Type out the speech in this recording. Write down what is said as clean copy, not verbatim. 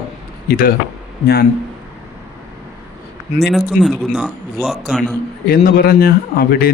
ഇത് ഞാൻ നിനക്ക് നൽകുന്ന വാക്കാണ് എന്ന് പറഞ്ഞ് അവിടെ.